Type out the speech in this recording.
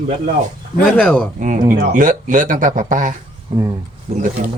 เบิดแล้ว หมดแล้ว เหลือตั้งแต่ผ้าป่า บุญกฐิน